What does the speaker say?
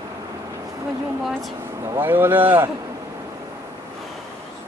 Твою мать. Давай, Оля.